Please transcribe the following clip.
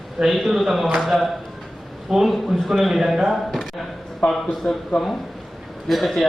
రైతులు తమ వద్ద ఫోన్ ఉంచుకునే విధంగా పాస్ పుస్తకము జత చేయాలి.